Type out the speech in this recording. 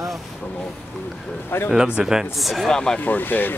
From old food. I love the vents. It's not my forte.